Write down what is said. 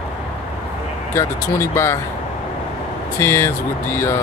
Got the 20 by 10s with the